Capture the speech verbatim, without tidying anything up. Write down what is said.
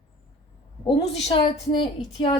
Omuz işaretine ihtiyacım.